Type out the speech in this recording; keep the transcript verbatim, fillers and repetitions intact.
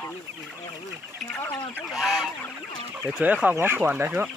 Để chuối không có khuẩn đấy chú.